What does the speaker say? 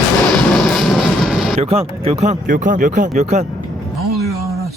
Gökhan, Gökhan, Gökhan, Gökhan, Gökhan. Ne oluyor?